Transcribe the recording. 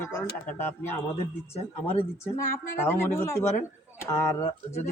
করেন টাকাটা আপনি আমাদের দিচ্ছেন, আমারে দিচ্ছেন, তাও মনে করতে পারেন। আর যদি